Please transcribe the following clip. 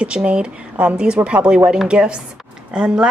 KitchenAid. These were probably wedding gifts. And